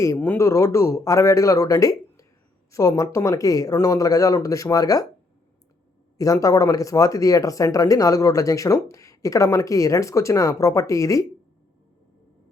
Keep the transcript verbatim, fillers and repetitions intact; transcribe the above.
ముందు రోడ్డు అరవై అడుగుల రోడ్డు అండి. సో మొత్తం మనకి రెండు వందల గజాలు ఉంటుంది సుమారుగా. ఇదంతా కూడా మనకి స్వాతి థియేటర్ సెంటర్ అండి, నాలుగు రోడ్ల జంక్షను. ఇక్కడ మనకి రెంట్స్కి వచ్చిన ప్రాపర్టీ ఇది.